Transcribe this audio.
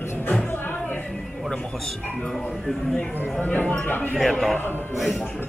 俺も欲しい。ありがとう。